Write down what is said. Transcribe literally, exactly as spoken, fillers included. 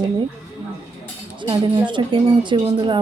সারাদিন অনুষ্ঠান কেমন হচ্ছে বন্ধুরা?